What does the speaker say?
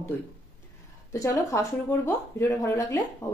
দই। তো চলো খাওয়া শুরু করব। ভিডিওটা ভালো লাগলে।